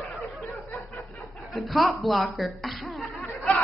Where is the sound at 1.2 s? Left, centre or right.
Centre.